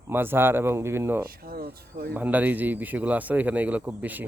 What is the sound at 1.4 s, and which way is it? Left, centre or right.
Speech, right.